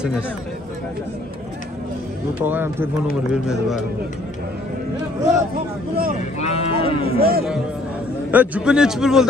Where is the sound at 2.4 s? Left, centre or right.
Centre.